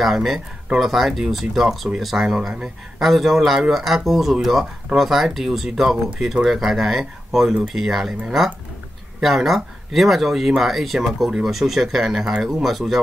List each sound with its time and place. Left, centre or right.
0.0 s speech: centre
9.2 s speech: centre